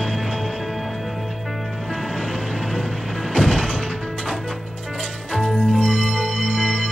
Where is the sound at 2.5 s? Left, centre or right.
Centre.